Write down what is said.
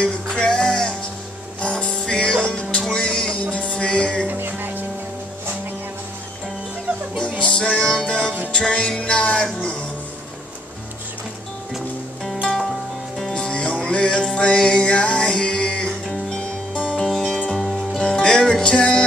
The cracks I feel the twinge of fear. When the sound of a train night runs is the only thing I hear. And every time.